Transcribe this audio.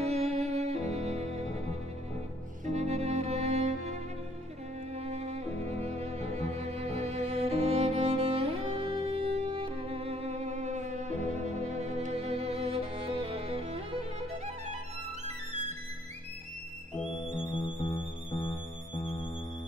(no speech)